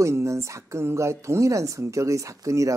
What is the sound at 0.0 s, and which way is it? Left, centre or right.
Speech, right.